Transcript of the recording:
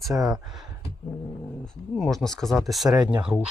Це, можна сказати, середня груша.